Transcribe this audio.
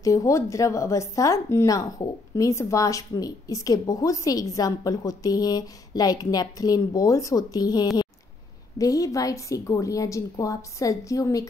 हो, द्रव अवस्था ना हो, मीन्स वाष्प में। इसके बहुत से एग्जाम्पल होते हैं, like naphthalene balls होती हैं, वही वाइट सी गोलियां जिनको आप सर्दियों में।